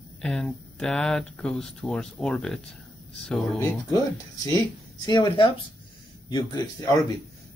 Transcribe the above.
And that goes towards orbit. So orbit, good. See? See how it helps? You orbit.